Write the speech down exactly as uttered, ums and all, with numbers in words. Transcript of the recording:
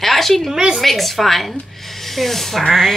It actually mixed fine. Fine.